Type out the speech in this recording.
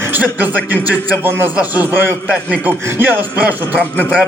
Швидко закінчиться вона за вашу зброю, техніку. Я вас прошу, Трамп, не треба.